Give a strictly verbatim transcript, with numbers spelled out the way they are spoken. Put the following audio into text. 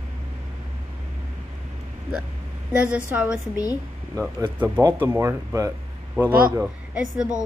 Does it start with a B? No, it's the Baltimore, but what logo? It's the Baltimore.